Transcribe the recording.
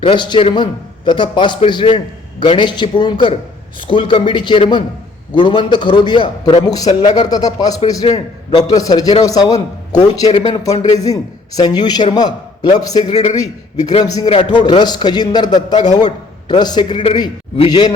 Trust chairman तथा past president Ganesh Chiplunkar, school committee chairman Gunwant Kharodia, प्रमुख सल्लागार तथा past president doctor Sarjerao Sawant, co chairman fund raising Sanjeev Sharma, club secretary Vikramsingh Rathod, trust खजिनदार Datta Ghawat, trust secretary Vijay.